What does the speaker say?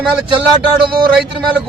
ಮೇಲೆ ಚೆಲ್ಲಾಟ ಆಡೋದು, ರೈತರ ಮೇಲೆ.